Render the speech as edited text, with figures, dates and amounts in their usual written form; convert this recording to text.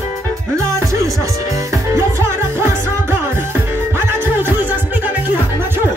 Lord Jesus, your father pass on God. And I true Jesus, bigger make you happen, not true.